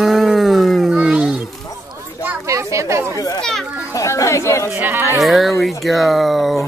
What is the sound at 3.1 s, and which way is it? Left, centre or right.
Children playing, left.